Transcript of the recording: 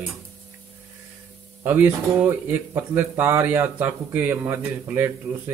अब इसको एक पतले तार या चाकू के माध्यम से फ्लैट उसे।